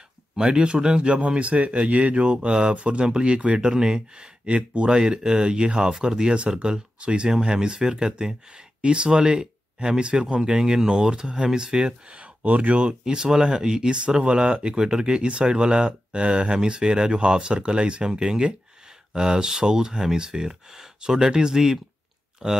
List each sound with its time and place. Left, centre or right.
0.4 s speech: right
4.9 s speech: centre
7.2 s speech: centre
12.2 s speech: right
13.0 s speech: centre